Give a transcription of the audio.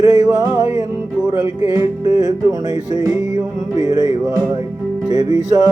இறைவா என் குரல் கேட்டு துணை செய்யும் விரைவாய். செவிசா.